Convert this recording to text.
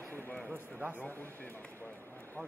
Просто да.